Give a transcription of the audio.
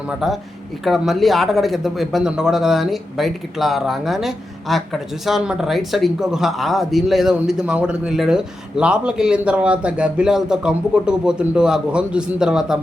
అనమాట. ఇక్కడ మళ్ళీ ఆటగాడికి ఇబ్బంది ఉండకూడదు కదా అని బయటికి ఇట్లా రాగానే అక్కడ చూసామన్నమాట. రైట్ సైడ్ ఇంకో గుహ, దీనిలో ఏదో ఉండిద్ది మావాడు అనుకుని వెళ్ళాడు. లోపలికి వెళ్ళిన తర్వాత గబ్బిలాలతో కంపు కొట్టుకుపోతుంటూ ఆ గుహను చూసిన తర్వాత.